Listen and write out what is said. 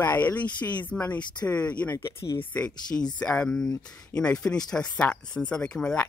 At least she's managed to, you know, get to year 6. She's, you know, finished her SATs, and so they can relax.